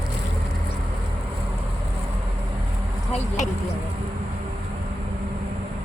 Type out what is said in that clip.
થઈ ગઈ દીધી હવે.